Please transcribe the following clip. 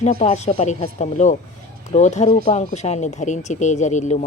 పార్శ్వ పరిహస్తములో క్రోధరూపాంకుశాన్ని ధరించి తేజరిల్లుమా.